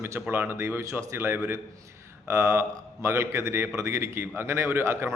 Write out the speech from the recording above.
ശ്രമിച്ചപ്പോഴാണ് ദൈവവിശ്വാസികളായവർ മകൾക്കെതിരെ പ്രതികരിക്കുകയും അങ്ങനെ ഒരു ആക്രമണം.